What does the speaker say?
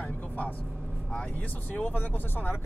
km que eu faço. Aí isso sim eu vou fazer na concessionária, porque